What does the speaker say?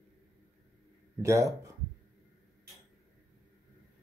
Gap.